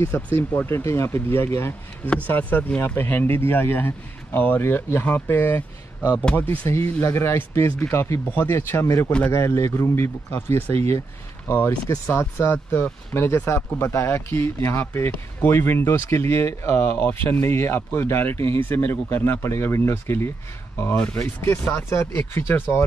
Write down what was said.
सबसे इम्पोर्टेंट है, यहाँ पे दिया गया है। इसके साथ साथ यहाँ पे हैंडी दिया गया है और यहाँ पे बहुत ही सही लग रहा है। स्पेस भी काफ़ी बहुत ही अच्छा मेरे को लगा है, लेग रूम भी काफ़ी सही है। और इसके साथ साथ मैंने जैसा आपको बताया कि यहाँ पे कोई विंडोज़ के लिए ऑप्शन नहीं है, आपको डायरेक्ट यहीं से मेरे को करना पड़ेगा विंडोज़ के लिए। और इसके साथ साथ एक फ़ीचर्स और।